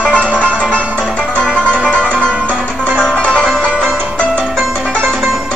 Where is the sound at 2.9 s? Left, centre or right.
Centre.